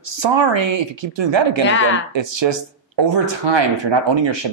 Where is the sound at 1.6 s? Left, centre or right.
Left.